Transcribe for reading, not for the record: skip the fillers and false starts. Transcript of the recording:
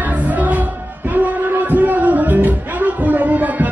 Kalwana n'otulo yanukula obubaka.